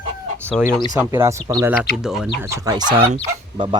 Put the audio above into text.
So yung isang piraso pang lalaki doon at saka isang babae.